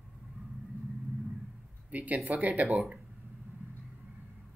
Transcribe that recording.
We can forget about.